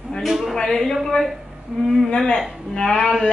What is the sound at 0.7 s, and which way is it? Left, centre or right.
Speech, centre.